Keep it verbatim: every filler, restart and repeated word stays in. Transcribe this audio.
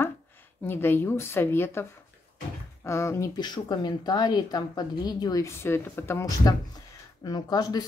Не даю советов, не пишу комментарии там под видео и все это, потому что, ну, каждый